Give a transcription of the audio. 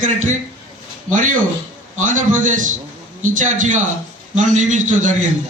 Secretary మరియు ఆంధ్రప్రదేశ్ ఇన్ఛార్జిగా మనం నియమించడం జరిగింది.